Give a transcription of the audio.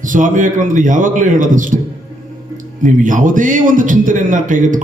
ಸ್ವಾಮಿ ವಿವೇಕಾನಂದರು ಯಾವಾಗಲೂ ಹೇಳೋದಷ್ಟೇ, ನೀವು ಯಾವುದೇ ಒಂದು ಚಿಂತನೆಯನ್ನು ಕೈಗೆತ್ತಿಕೊಳ್ಳಿ.